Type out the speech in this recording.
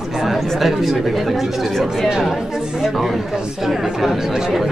Yeah, I have a few illegal things in the studio. Yeah. All in like.